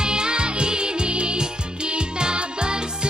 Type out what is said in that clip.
Ini kita.